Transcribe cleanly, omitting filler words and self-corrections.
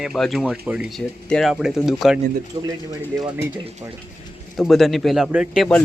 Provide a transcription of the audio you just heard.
એ બાજુમાં જ પડી છે. અત્યારે આપણે તો દુકાનની અંદર ચોકલેટની વાળી લેવા નહીં જવી પડે. તો બધાની પહેલાં આપણે ટેબલ.